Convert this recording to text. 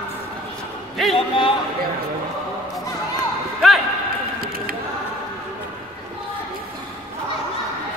Đi.